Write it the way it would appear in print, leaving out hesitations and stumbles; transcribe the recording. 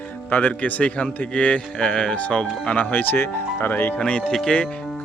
তাদেরকে সেইখান থেকে সব আনা হয়েছে। তারা এইখানেই থেকে।